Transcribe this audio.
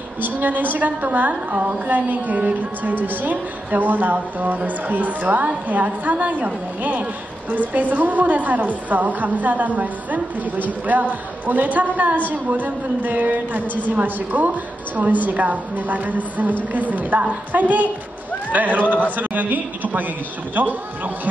20년의 시간 동안 클라이밍 대회를 개최해주신 영원 아웃도어 노스페이스와 대학 산악연맹에 노스페이스 홍보대사로서 감사하다는 말씀 드리고 싶고요. 오늘 참가하신 모든 분들 다치지 마시고 좋은 시간 보내다 가셨으면 좋겠습니다. 화이팅! 네, 여러분들 박수를 방향이 이쪽 방향이시죠, 그죠? 이렇게.